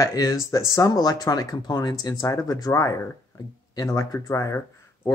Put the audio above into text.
That is that some electronic components inside of a dryer, an electric dryer, or